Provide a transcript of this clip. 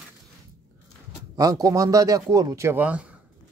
Am comandat de acolo ceva.